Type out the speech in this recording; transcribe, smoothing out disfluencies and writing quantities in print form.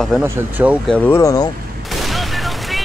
Hacernos el show, qué duro, ¿no?